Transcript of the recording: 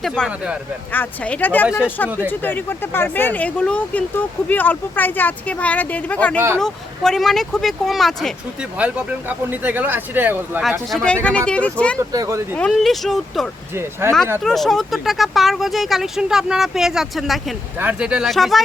পারবেন। বানাতে পারবেন। আচ্ছা, এটাতে আপনারা সবাই শেষ পর্যন্ত দেখবেন। সবকিছু তৈরি করতে পারবেন। এগুলো কিন্তু খুবই অল্প প্রাইসে আজকে ভাইয়ারা দিয়ে দিবে, কারণ এগুলো পরিমাণে খুবই কম আছে। সুতি ভয়েল প্রবলেম কাপড় নিতে গেল 80 টাকা গজ লাগে। আচ্ছা, সেটা এখানে দিয়ে দিচ্ছেন 70 টাকা করে দিচ্ছি। অনলি 70। জি, 3.5 হাত বহর। মাত্র 70 টাকা পার গজে এই কালেকশনটা আপনারা পেয়ে যাচ্ছেন। দেখেন, যার যেটা লাগবে। সবাই।